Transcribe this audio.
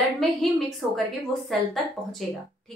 में ही मिक्स होकर के वो सेल तक पहुंचेगा। ठीक।